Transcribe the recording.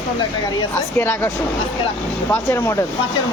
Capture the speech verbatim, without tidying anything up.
একটা গাড়ি আছে। আজকের আকর্ষণ। আজকের আকর্ষণ। পাঁচের মডেল। পাঁচের।